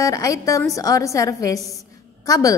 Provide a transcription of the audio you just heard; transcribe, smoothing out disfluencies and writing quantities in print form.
Items or service. Kabel.